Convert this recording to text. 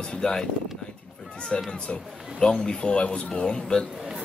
He died in 1937, so long before I was born, but.